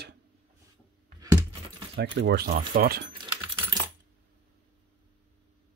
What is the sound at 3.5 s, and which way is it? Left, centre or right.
Coin, centre.